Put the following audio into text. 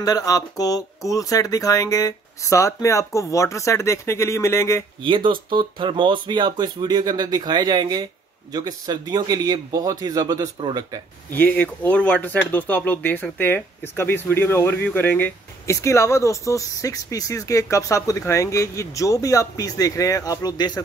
अंदर आपको cool set दिखाएंगे, साथ में आपको वाटर सेट देखने के लिए मिलेंगे। ये दोस्तों थर्मोस भी आपको इस वीडियो के अंदर दिखाए जाएंगे, जो कि सर्दियों के लिए बहुत ही ज़बरदस्त प्रोडक्ट है। ये एक और वाटर सेट दोस्तों आप लोग देख सकते हैं, इसका भी इस वीडियो में ओवरव्यू करेंगे। इसके अलावा दोस्तों 6 पीसीज के कप्स आपको दिखाएंगे। ये जो भी आप पीस देख रहे हैं आप लोग देख सकते।